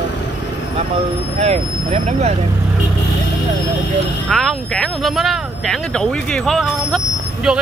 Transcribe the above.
30. Ê, em đứng ra này. Đứng ra là ok luôn. Không, cản tùm lum hết á, cản cái trụ cái kia khó không thích. Vô cái.